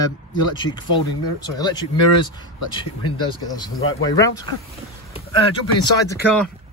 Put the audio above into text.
The electric folding mirror, sorry, electric mirrors, electric windows, get those the right way round. Jumping inside the car,